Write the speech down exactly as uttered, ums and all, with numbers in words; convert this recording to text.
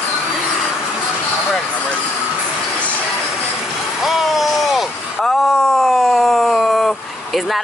I'm ready. I'm ready. Oh! Oh! It's not.